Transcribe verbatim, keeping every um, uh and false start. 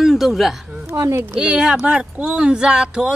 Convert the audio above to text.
বন্ধুরা, অনেক এ আবার কোন জাত?